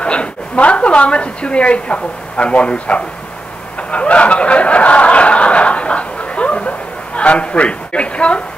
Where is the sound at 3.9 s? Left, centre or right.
Left.